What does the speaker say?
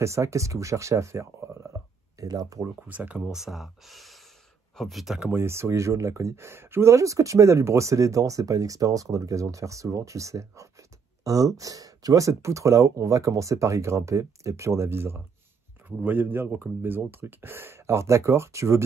Ça, qu'est-ce que vous cherchez à faire? Oh là là. Et là, pour le coup, ça commence à... Oh putain, comment il est souris jaune, la Connie. Je voudrais juste que tu m'aides à lui brosser les dents. C'est pas une expérience qu'on a l'occasion de faire souvent, tu sais. Oh putain. Hein? Tu vois cette poutre là-haut, on va commencer par y grimper, et puis on avisera. Vous le voyez venir, gros comme une maison, le truc. Alors d'accord, tu veux bien.